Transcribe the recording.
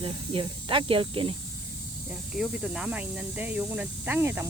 딱 10개네. 10개. 여기도 남아 있는데 요거는 땅에다.